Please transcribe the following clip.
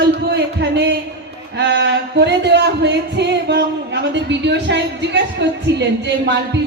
এখানে করে দেওয়া হয়েছে এবং আমাদের বিডিও সাহেব জিজ্ঞাসা করছিলেন যে মাল্টি।